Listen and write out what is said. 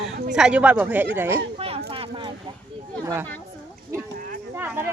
สาอยู่บ้านบ่แพ้อยู่ไหน ค่อยเอาสาดมา ว่า สาด